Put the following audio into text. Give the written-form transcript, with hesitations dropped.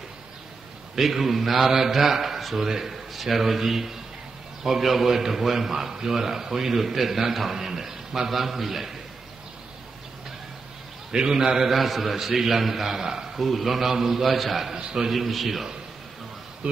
ဘိက္ခုနာရဒဆိုတဲ့ဆရာတော်ကြီးဟောပြောပွဲတပွဲမှာပြောတာ ဘုန်းကြီးတို့တက်တန်းထောင်ရင်းနဲ့မှတ်သားမိလိုက်တယ်။ ဘိက္ခုနာရဒဆိုတော့ ရှရီလင်ကာက ခုလွန်တော်မူသွားချပြီ ဆရာကြီးမရှိတော့။ သူ